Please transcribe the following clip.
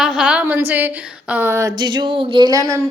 हा म्हणजे जिजू गेल्यानंतर.